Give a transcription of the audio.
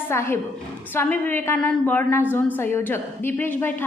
સાહેબ, સ્વામી વિવેકાનંદ બોર્ડના ઝોન સંયોજક દીપેશભાઈ.